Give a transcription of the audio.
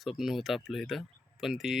स्वप्न होतं आपलं इथं, पण ती.